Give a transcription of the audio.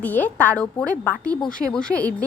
দিয়ে তার ওপরে বাটি বসিয়ে বসিয়ে ইডলি।